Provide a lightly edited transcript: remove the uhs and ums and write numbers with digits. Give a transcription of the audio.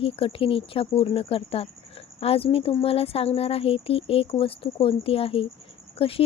कठीण इच्छा पूर्ण करतात. आज मी तुम्हाला सांगणार आहे ती एक वस्तू कोणती आहे, कशी.